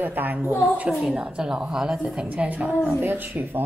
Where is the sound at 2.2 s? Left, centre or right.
Right.